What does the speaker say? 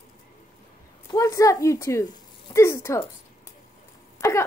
What's up, YouTube? This is Toast. I got